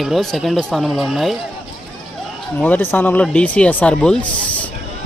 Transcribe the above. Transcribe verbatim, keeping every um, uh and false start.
Bro, second స్థానంలో ఉన్నాయి. మొదటి స్థానంలో డిసిఎస్ఆర్ బుల్స్.